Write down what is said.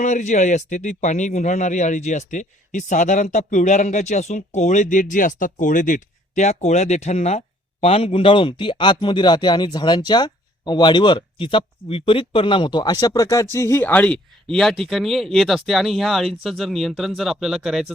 जी अळी असते ती पाणी गुंडाळणारी अळी जी असते ही साधारणतः पिवळ्या रंगाची असून कोवळे देठ जे असतात, कोवळे देठ, त्या कोवळ्या देठांना पान गुंडाळून ती आतमध्ये राहते आणि झाडांच्या वाढीवर तिचा विपरीत परिणाम होतो. अशा प्रकारची ही अळी या ठिकाणी येत असते आणि ह्या अळींचं जर नियंत्रण जर आपल्याला करायचं.